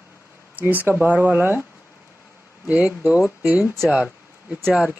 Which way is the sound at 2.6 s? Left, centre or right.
Right.